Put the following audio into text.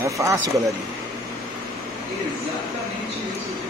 É fácil, galerinha. Exatamente isso.